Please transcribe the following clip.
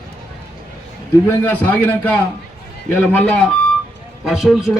దివ్యంగా సాగినాక ఇలా మళ్ళా పశువులు.